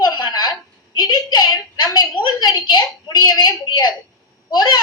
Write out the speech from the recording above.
இடுக்கண் நம்மை மூழ்கடிக்க முடியவே முடியாது. ஒரு